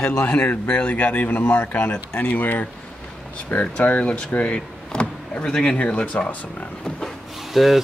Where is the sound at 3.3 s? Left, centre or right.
Left.